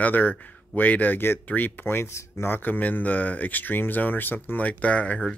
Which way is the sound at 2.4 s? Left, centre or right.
Left.